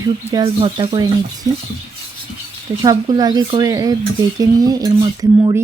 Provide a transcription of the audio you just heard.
ঝুটি ডাল ভর্তা করে নিচ্ছি। তো সবগুলো আগে করে বেটে নিয়ে এর মধ্যে মরিচ।